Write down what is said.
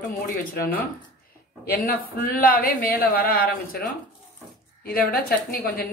மூடி வச்சிடணும். எண்ணெய் ஃபுல்லாகவே மேலே வர ஆரம்பிச்சிடும். இதை விட சட்னி கொஞ்சம்.